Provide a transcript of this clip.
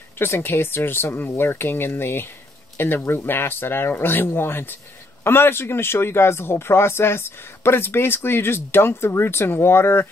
Just in case there's something lurking in the root mass that I don't really want. I'm not actually going to show you guys the whole process, but it's basically you just dunk the roots in water.